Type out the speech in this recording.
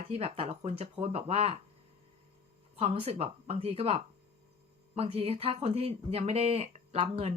ที่แบบแต่ละคนจะโพสต์แบบว่า ความรู้สึกแบบบางทีก็แบบ บางทีถ้าคนที่ยังไม่ได้รับเงิน